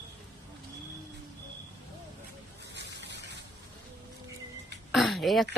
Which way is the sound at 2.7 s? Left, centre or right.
Right.